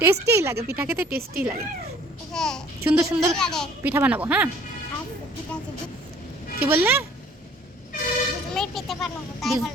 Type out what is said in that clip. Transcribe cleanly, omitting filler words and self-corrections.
Tasty লাগে পিঠা খেতে, tasty লাগে। হ্যাঁ। সুন্দর সুন্দর পিঠা বানাবো। হ্যাঁ। আচ্ছা, ঠিক আছে। কি বললে? তুমি পিঠা বানাবো তাই।